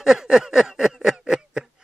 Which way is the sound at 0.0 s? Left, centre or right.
Centre.